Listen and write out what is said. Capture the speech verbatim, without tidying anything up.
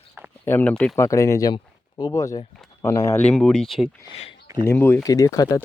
એમને ટીટમાં કરીને જેમ ઊભો છે. અને આ લીંબુડી છે, લીંબુ એકે દેખાતા.